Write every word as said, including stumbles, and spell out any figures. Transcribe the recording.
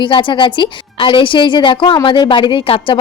কাছাকাছি। আর এসে এই যে দেখো আমাদের বাড়িতেই কাঁচা।